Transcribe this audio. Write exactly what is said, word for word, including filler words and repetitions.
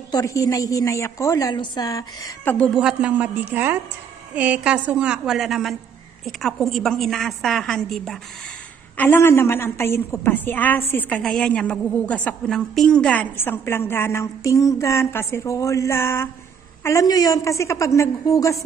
Doktor, hinay-hinay ako, lalo sa pagbubuhat ng mabigat. Eh, kaso nga, wala naman akong ibang inaasahan, di ba? Alangan naman antayin ko pa si Asis, kagaya niya, maghuhugas ako ng pinggan, isang plangganang pinggan, kasirola. Alam nyo yon, kasi kapag naghugas